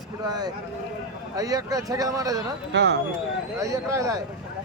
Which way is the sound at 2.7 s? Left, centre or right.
Right.